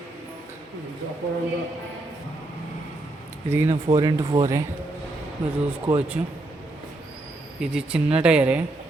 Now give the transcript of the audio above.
ఇది 4x4 మీరు చూసుకోవచ్చు. ఇది చిన్న టైరే.